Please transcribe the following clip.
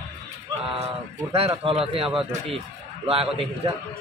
कुर्ता र तल चाहिँ अब धोती लगाएको देखिन्छ।